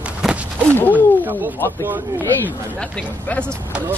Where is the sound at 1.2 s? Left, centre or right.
Right.